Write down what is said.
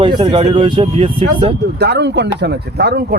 বাইশের গাড়ি রয়েছে, BS6 এর। দারুণ কন্ডিশন আছে, দারুণ।